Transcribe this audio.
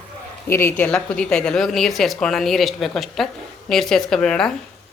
ಈ ರೀತಿ ಎಲ್ಲ ಕುದೀತಾ ಇದೆಯಲ್ವ, ಇವಾಗ ನೀರು ಸೇರಿಸ್ಕೊಳ್ಳೋಣ. ನೀರು ಎಷ್ಟು ಬೇಕೋ ಅಷ್ಟು ನೀರು ಸೇರಿಸ್ಕೊಬಿಡೋಣ.